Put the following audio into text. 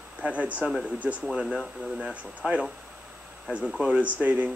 Pathead Summit, who just won another national title, has been quoted stating,